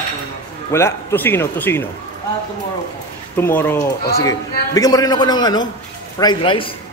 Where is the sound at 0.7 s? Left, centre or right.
Centre.